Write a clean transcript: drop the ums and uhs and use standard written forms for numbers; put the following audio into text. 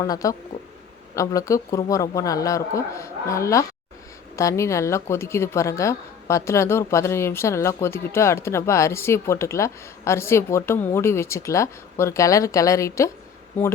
தான் நம்மளுக்கு குருமா ரொம்ப நல்லாயிருக்கும். நல்லா தண்ணி நல்லா கொதிக்குது பாருங்கள். 10லேருந்து ஒரு 15 நிமிஷம் நல்லா கொதிக்கிட்டு அடுத்து நம்ம அரிசியை போட்டுக்கலாம். அரிசியை போட்டு மூடி வச்சுக்கலாம். ஒரு கிளறு கிளறிட்டு மூடி.